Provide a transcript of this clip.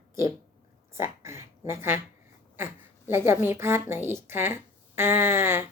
เก็บ สะอาดนะคะ อ่ะแล้วจะมีภาพไหนอีกคะ